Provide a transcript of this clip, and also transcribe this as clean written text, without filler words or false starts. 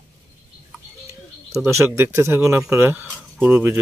তো দর্শক দেখতে থাকুন আপনারা পুরো ভিডিও।